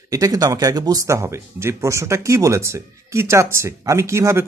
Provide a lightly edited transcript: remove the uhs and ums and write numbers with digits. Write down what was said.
এটা কিন্তু আমাকে আগে বুঝতে হবে যে প্রশ্নটা কি বলেছে, কি চাচ্ছে, আমি কিভাবে।